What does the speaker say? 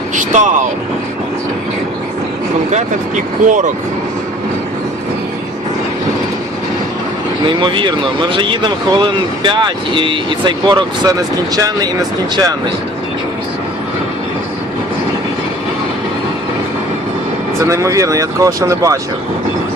Штау. Конкретно такий корок. Неймовірно. Ми вже їдемо хвилин 5 і цей корок все нескінченний і нескінченний. Це неймовірно, я такого ще не бачив.